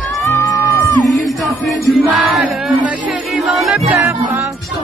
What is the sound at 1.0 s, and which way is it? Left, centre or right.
Music, centre.